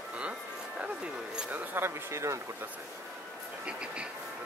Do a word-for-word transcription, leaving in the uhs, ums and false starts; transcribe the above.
হুম, এটা দিব, এটা তো সারা বিশ্বে ডোনেট করতেছে।